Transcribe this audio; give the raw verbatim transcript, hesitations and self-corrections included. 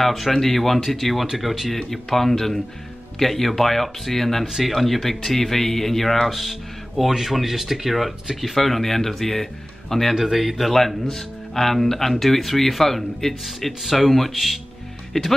How trendy you want it. Do you want to go to your, your pond and get your biopsy and then see it on your big T V in your house, or do you just want to just stick your stick your phone on the end of the on the end of the, the lens and and do it through your phone? It's it's so much. It depends.